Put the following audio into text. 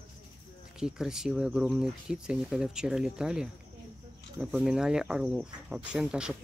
Такие красивые огромные птицы. Они когда вчера летали, напоминали орлов. Вообще Наташа.